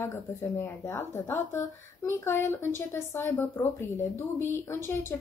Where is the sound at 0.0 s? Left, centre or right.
Left.